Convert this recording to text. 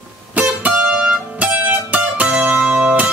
(no speech)